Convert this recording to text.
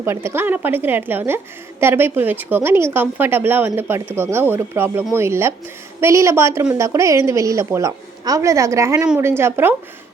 படுத்துக்கலாம். ஆனால் படுக்கிற இடத்துல வந்து தர்பை புல் வச்சுக்கோங்க. நீங்கள் கம்ஃபர்டபுளாக வந்து படுத்துக்கோங்க, ஒரு ப்ராப்ளமும் இல்லை. வெளியில் பாத்ரூம் இருந்தால் கூட எழுந்து வெளியில் போகலாம். அவ்வளோதான். கிரகணம் முடிஞ்ச அப்புறம்.